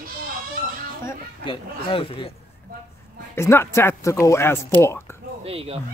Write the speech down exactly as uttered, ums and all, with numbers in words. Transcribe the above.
Yeah, just push it here. It's not tactical as fuck. There you go.